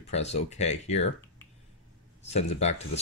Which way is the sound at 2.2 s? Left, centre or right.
Centre.